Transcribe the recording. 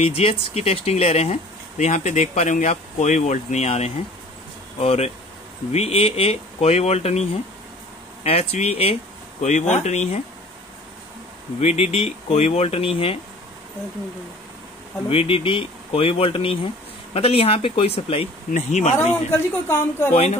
VGH की testing ले रहे हैं तो यहाँ पे देख पा रहे होंगे आप कोई वोल्ट नहीं आ रहे हैं, और VAA कोई वोल्ट नहीं है, HVA कोई वोल्ट नहीं है, VDD कोई वोल्ट नहीं है, VDD कोई वोल्ट नहीं है। मतलब यहाँ पे कोई सप्लाई नहीं बन रही है। अंकल जी कोई काम कर कोई ना।